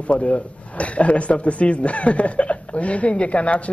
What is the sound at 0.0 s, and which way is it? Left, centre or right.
A man's voice, left.